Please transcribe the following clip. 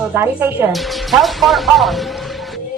Organization. Health for All.